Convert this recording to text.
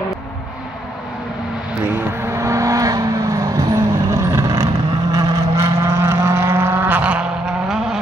Niin.